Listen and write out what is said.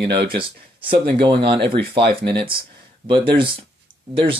Just something going on every 5 minutes. But there's